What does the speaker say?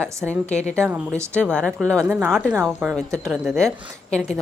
சரின்னு கேட்டுட்டு அங்கே முடிச்சுட்டு வரக்குள்ளே வந்து நாட்டு நாவப்பழம் விற்றுட்டு இருந்தது. எனக்கு இந்த.